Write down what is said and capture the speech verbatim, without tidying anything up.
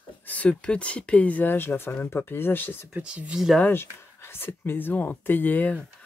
Ce petit paysage là, enfin même pas paysage, c'est ce petit village, cette maison en théière.